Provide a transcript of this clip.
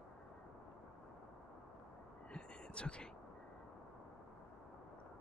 It's okay.